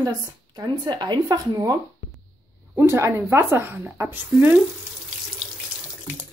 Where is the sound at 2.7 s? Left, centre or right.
Right.